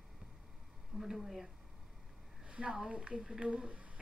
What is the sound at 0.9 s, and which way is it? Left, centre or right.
Speech, centre.